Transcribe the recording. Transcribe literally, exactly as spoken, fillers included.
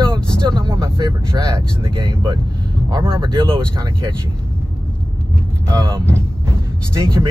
Still not one of my favorite tracks in the game, but Armored Armadillo is kind of catchy. Um, Sting Chameleon.